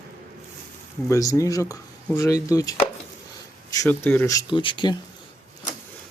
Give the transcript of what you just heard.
Без ніжок вже йдуть. 4 штучки.